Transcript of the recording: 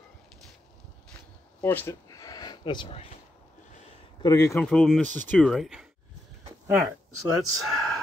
Forced it. That's all right. Gotta get comfortable with misses too, right? All right, so that's